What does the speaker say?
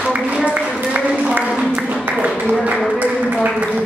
So we are preparing for the fifth year. We are preparing for the